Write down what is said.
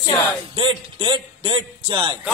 চাই। Date date date চাই।